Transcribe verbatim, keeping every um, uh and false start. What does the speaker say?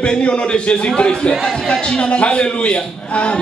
Béni au nom de Jésus-Christ. Katika jina la Yesu. Alléluia. Amen.